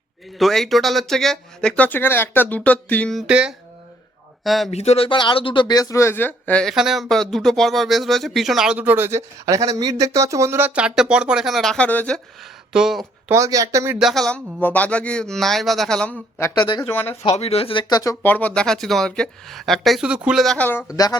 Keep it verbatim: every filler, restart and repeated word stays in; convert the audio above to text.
তো এই টোটাল হচ্ছে গিয়ে দেখতে পাচ্ছ এখানে একটা, দুটো, তিনটে, হ্যাঁ, ভিতরে ওইবার আরও দুটো বেস রয়েছে। এ, এখানে দুটো পরপর বেস রয়েছে, পিছনে আরও দুটো রয়েছে। আর এখানে মিট দেখতে পাচ্ছ বন্ধুরা, চারটে পরপর এখানে রাখা রয়েছে। তো তোমাদেরকে একটা মিট দেখালাম, বাদ বাকি নাই বা দেখালাম, একটা দেখেছো মানে সবই রয়েছে দেখতে পাচ্ছ, পরপর দেখাচ্ছি তোমাদেরকে। একটাই শুধু খুলে দেখালো দেখা।